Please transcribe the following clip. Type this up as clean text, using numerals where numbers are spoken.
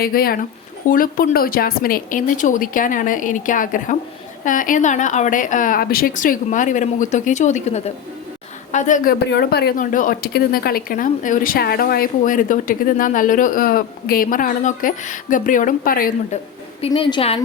പറയുകയാണ്, ഉളുപ്പുണ്ടോ ജാസ്മിനെ എന്ന് ചോദിക്കാനാണ് എനിക്ക് ആഗ്രഹം എന്നാണ് അവിടെ അഭിഷേക് ശ്രീകുമാർ ഇവരെ മുഖത്തൊക്കെ ചോദിക്കുന്നത്. അത് ഗബ്രിയോട് പറയുന്നുണ്ട്, ഒറ്റയ്ക്ക് നിന്ന് കളിക്കണം, ഒരു ഷാഡോ ആയി പോകരുത്, ഒറ്റയ്ക്ക് നിന്നാൽ നല്ലൊരു ഗെയിമറാണെന്നൊക്കെ ഗബ്രിയോടും പറയുന്നുണ്ട്. പിന്നെ ജാൻ.